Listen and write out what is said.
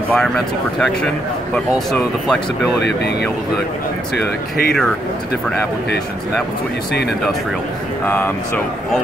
Environmental protection, but also the flexibility of being able to cater to different applications, and that's what you see in industrial. So all